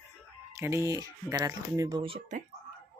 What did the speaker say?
आणि घरातलं तुम्ही बघू शकताय.